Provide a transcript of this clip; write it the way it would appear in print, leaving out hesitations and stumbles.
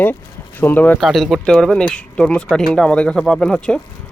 সুন্দরভাবে কাটিং করতে পারবেন। এই তরমুজ কাটিংটা আমাদের কাছে পাবেন হচ্ছে।